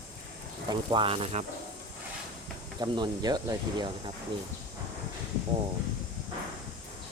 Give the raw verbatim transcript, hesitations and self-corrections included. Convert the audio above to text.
แตงกวานะครับ จำนวนเยอะเลยทีเดียวนะครับนี่ โอ้